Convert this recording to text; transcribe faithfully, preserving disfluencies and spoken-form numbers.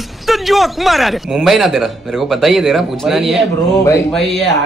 तो जोक मारा रे। मुंबई ना तेरा, मेरे को पता ही है तेरा, पूछना नहीं है। ब्रो, मुंबई है।